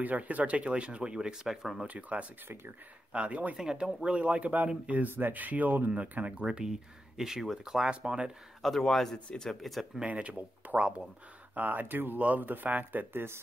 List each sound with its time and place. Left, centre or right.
0.0 s speech: right; by 1.7 s centre
1.9 s speech: right
2.4 s speech: right
3.1 s speech: right
6.4 s speech: centre
7.9 s speech: right
8.6 s speech: centre
9.6 s speech: centre
10.0 s speech: right
11.5 s speech: right